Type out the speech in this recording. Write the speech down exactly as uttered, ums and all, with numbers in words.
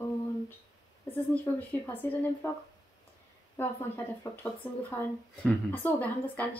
Und es ist nicht wirklich viel passiert in dem Vlog. Wir hoffen, euch hat der Vlog trotzdem gefallen. Mhm. Achso, wir haben das gar nicht